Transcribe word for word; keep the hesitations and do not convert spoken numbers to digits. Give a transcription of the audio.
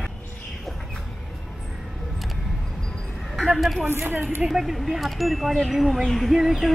अपना अपना फोन दिया जल्दी से, but we have to record every moment. Give it to.